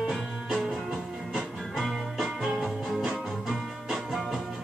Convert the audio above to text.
(no speech)